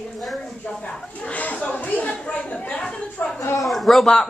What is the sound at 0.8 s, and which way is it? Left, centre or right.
A woman's voice, centre.